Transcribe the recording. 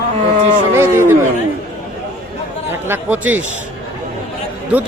25 হলে দিয়ে দেবেন। 1,25,000। দুধ।